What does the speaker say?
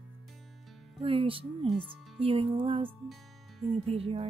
Is healing lousy, healing patriarch.